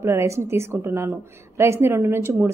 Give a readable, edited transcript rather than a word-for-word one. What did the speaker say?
రైస్ని తీసుకుంటున్నాను. రైస్ని 2 నుంచి 3